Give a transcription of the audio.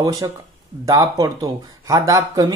आवश्यक दाब पडतो. हा दाब कमी.